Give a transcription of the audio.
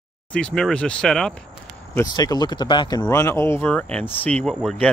These mirrors are set up. Let's take a look at the back and run over and see what we're getting.